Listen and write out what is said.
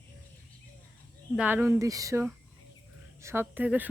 দারুণ দৃশ্য, সব থেকে।